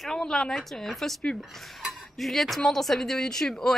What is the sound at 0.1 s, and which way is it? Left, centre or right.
A woman's voice, centre.